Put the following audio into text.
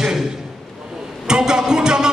Tukakuta.